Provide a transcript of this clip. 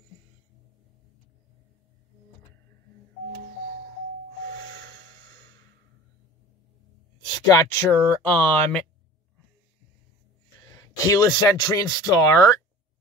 It's got your keyless entry and start.